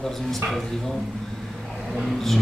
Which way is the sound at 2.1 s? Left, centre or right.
Centre.